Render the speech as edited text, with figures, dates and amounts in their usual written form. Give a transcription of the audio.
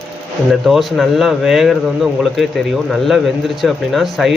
இந்த தோசை நல்லா வேகிறது வந்து உங்களுக்கே தெரியும். நல்லா வெந்துருச்சு அப்படின்னா.